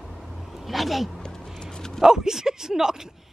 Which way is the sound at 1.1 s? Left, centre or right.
Centre.